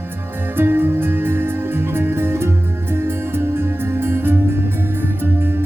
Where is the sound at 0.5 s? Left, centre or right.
Right.